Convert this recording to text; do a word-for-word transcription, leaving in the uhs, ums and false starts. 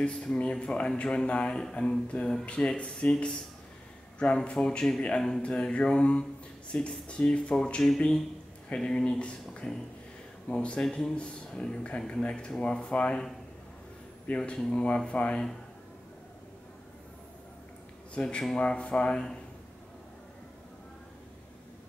System info Android nine and uh, P X six, RAM four G B and uh, ROM sixty-four G B, head unit. Okay, more settings, you can connect Wi-Fi, built-in Wi-Fi, search Wi-Fi.